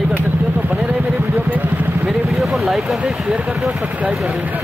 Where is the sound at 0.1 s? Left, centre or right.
Right.